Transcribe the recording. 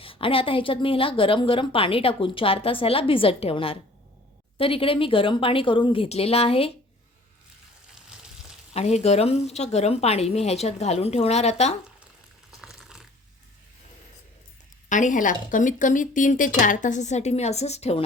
आणि आता ह्याच्यात मी ह्याला गरम गरम पाणी टाकून 4 तास ह्याला भिजत ठेवणार. तर इकडे मी गरम पाणी करून घेतलेलं आहे आणि हे गरमच्या गरम पाणी मी ह्याच्यात घालून ठेवणार आता. आणि ह्याला कमीत कमी 3 ते 4 तासासाठी मी असंच ठेवणार.